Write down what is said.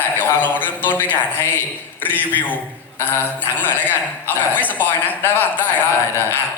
เดี๋ยวเราเริ่มต้นด้วยการให้รีวิว อ่าฮะ หนังหน่อยแล้วกัน เอาแบบไม่ spoil นะ ได้ป่ะ ได้ครับ ได้ได้ อ่ะ